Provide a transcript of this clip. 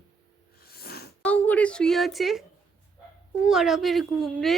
করে শুয়ে আছে, ও আরামের ঘুম রে।